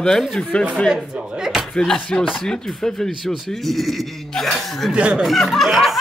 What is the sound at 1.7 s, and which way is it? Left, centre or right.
A man's voice, centre.